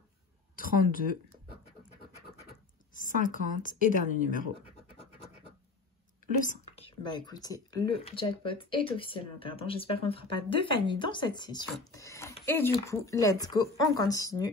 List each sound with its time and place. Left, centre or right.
0.6 s scratch: left
3.0 s a woman's voice: left
6.4 s speech: centre